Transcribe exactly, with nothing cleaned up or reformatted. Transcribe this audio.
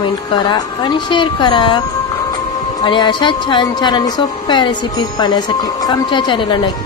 Comment करा आणि share करा. आणि अशा छान छान आणि सोप्या रेसिपीज पाहण्यासाठी आमच्या चॅनलला नक्की.